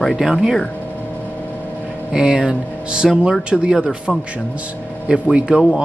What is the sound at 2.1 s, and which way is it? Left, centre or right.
Speech, centre.